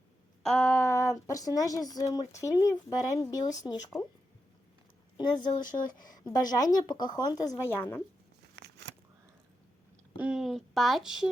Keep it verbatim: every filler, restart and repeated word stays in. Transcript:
А, персонажі з мультфільмів беремо Білосніжку. У нас залишилось бажання, Покахонтас, Ваяна. М, Патчі.